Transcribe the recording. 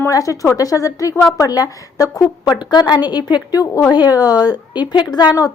अशा छोट्याशा जर ट्रिक वापरल्या तर खूप पटकन आणि इफेक्टिव्ह हे इफेक्ट जाणवतो.